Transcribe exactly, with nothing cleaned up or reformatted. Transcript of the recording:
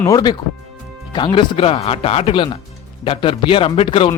ನೋಡಬೇಕು ಕಾಂಗ್ರೆಸ್ಗರ ಆಟ ಆಟಗಳನ್ನು. Doctor B R Ambedkar ಅವ್ರನ್ನ.